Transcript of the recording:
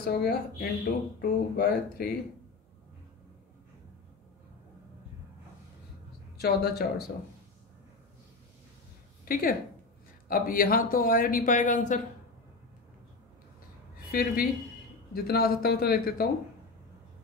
हो गया इंटू 2/3 14,400। ठीक है, अब यहाँ तो आ नहीं पाएगा आंसर, फिर भी जितना आ सकता है उतना लिख देता हूँ।